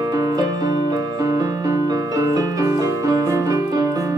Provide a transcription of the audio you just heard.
(no speech)